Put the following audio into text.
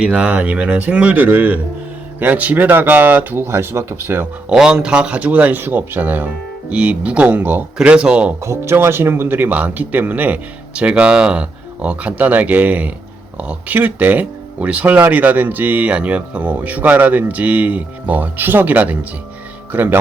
이나 아니면은 생물들을 그냥 집에다가 두고 갈 수밖에 없어요. 어항 다 가지고 다닐 수가 없잖아요. 이 무거운 거. 그래서 걱정하시는 분들이 많기 때문에 제가 간단하게 키울 때 우리 설날이라든지 아니면 뭐 휴가라든지 뭐 추석이라든지 그런.